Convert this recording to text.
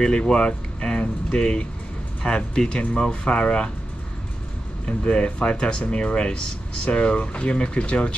Really work, and they have beaten Mo Farah in the 5,000 meter race. So Yomif Kejelcha